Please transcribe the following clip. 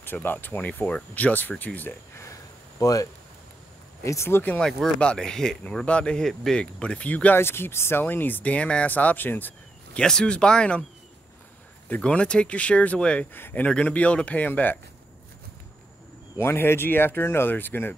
To about 24 just for Tuesday. But it's looking like we're about to hit, and we're about to hit big. But if you guys keep selling these damn ass options, guess who's buying them? They're going to take your shares away, and they're going to be able to pay them back. One hedgie after another is going to